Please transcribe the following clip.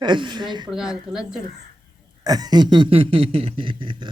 ఇప్పుడు కాలుతున్నది చూడు.